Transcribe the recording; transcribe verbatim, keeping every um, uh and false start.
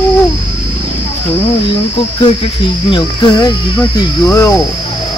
Chúng có cơ cái gì nhiều cơ gì mà thì vô.